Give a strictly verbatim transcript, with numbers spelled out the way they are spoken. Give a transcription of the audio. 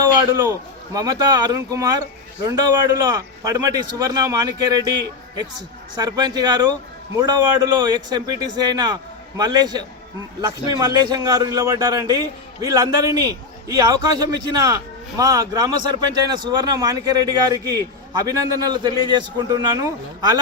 వార్డులో మమతా అరుణ్ కుమార్, రెండో వార్డులో పడమటి సువర్ణ మాణిక్యరెడ్డి ఎక్స్ సర్పంచ్ గారు, మూడో వార్డులో ఎక్స్ ఎంపీటీసీ అయిన మల్లేష్ లక్ష్మీ మల్లేశం గారు నిలబడ్డారండి. వీళ్ళందరినీ ఈ అవకాశం ఇచ్చిన మా గ్రామ సర్పంచ్ అయిన సువర్ణ మాణిక్యరెడ్డి గారికి అభినందనలు తెలియజేసుకుంటున్నాను. అలా.